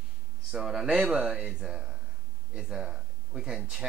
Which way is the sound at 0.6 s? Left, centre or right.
Centre.